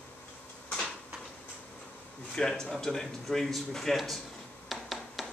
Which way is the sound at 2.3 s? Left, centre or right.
Centre.